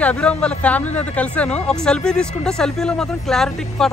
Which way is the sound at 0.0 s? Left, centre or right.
Centre.